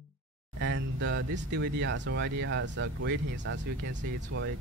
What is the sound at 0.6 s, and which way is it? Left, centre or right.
Speech, right.